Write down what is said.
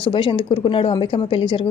సుభాష్ ఎందుకు ఊరుకున్నాడు? అంబికమ్మ పెళ్లి జరుగుతుంది.